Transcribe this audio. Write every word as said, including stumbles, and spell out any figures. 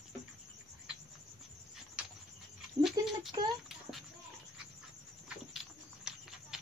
Matinag ka.